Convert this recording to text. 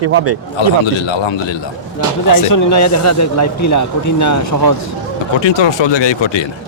হবে? কি ভাবতেছেন? আলহামদুলিল্লাহ, আলহামদুলিল্লাহ। আপনি যে আইসুন না, দেখা যায় লাইফ কিলা কঠিন না সহজ? কঠিন তো সব জায়গায় কঠিন।